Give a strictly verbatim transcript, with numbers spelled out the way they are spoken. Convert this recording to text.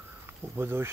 उपदोष.